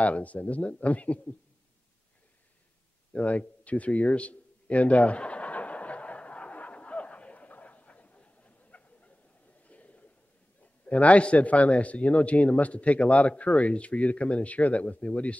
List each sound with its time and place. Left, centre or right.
0.0 s a man's voice: left
3.1 s a sound: left
10.9 s a man's voice: left